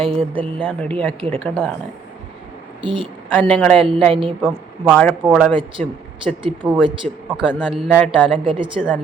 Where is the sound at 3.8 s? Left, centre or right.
Right.